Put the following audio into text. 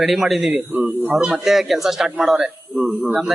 Ready ಮಾಡಿದೀವಿ. ಅವ್ರು ಮತ್ತೆ ಕೆಲಸ ಸ್ಟಾರ್ಟ್ ಮಾಡೋರೆ. ನಮ್ದು.